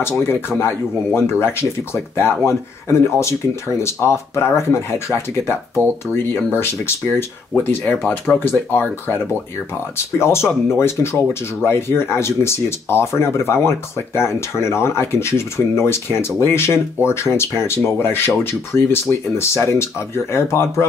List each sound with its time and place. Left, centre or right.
0.0 s speech: left
7.6 s speech: left